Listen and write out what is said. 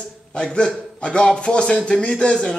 Like this. I go up 4 centimeters and